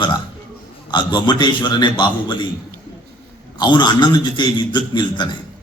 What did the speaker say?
ಆ ಗೊಮ್ಮಟೇಶ್ವರನೇ ಬಾಹುಬಲಿ. ಅವನು ಅಣ್ಣನ ಜೊತೆಯಲ್ಲಿ ಯುದ್ಧಕ್ಕೆ ನಿಲ್ತಾನೆ.